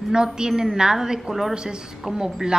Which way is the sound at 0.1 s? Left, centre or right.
Centre.